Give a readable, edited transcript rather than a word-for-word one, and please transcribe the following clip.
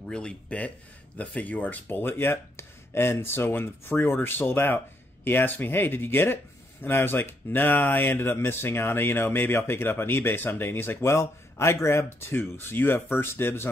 Really bit the Figuarts Bullet yet. And so when the pre-order sold out, he asked me, hey, did you get it? And I was like, nah, I ended up missing on it. You know, maybe I'll pick it up on eBay someday. And he's like, well, I grabbed two, so you have first dibs on